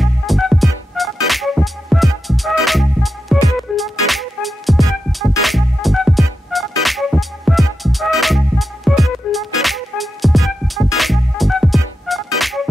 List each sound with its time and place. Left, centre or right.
0.0 s music: centre